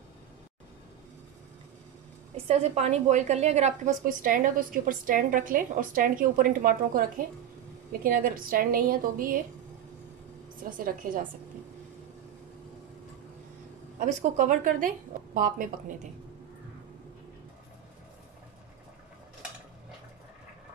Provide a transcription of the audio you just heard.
इस तरह से पानी बॉईल कर लें। अगर आपके पास कोई स्टैंड है तो इसके ऊपर स्टैंड रख लें और स्टैंड के ऊपर इन टमाटरों को रखें, लेकिन अगर स्टैंड नहीं है तो भी ये इस तरह से रखे जा सकते हैं। अब इसको कवर कर दें, भाप में पकने दें।